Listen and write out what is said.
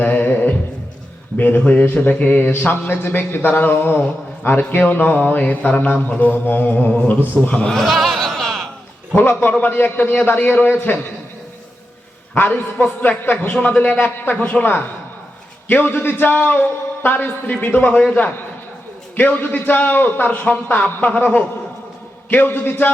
বের হয়ে এসে দেখে সামনে যে ব্যক্তি দাঁড়ানো আর কেউ নয়, তার নাম হলো ওমর। সুবহানাল্লাহ। খোলা তরবারি একটা নিয়ে দাঁড়িয়ে রয়েছেন আর স্পষ্ট একটা ঘোষণা দিলেন, একটা ঘোষণা, কেউ যদি চাও তার স্ত্রী বিধবা হয়ে যাক, কেউ যদি চাও তার সন্তান আব্বাহারা হোক, কেউ যদি চাও।